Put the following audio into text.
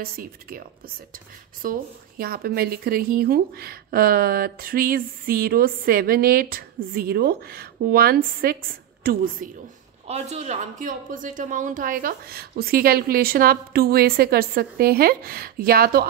Received के opposite. सो यहाँ पे मैं लिख रही हूँ 307801620। और जो राम के ऑपोजिट अमाउंट आएगा उसकी कैलकुलेशन आप टू वे से कर सकते हैं, या तो।